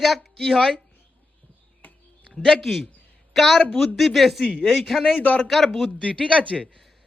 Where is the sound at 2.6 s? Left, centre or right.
Centre.